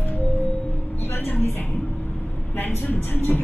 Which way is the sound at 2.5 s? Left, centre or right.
Left.